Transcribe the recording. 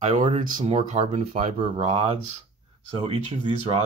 I ordered some more carbon fiber rods. So each of these rods